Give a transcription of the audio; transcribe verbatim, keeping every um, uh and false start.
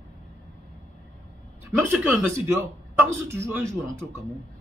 Même ceux qui ont investi dehors pensent toujours un jour rentrer au Cameroun.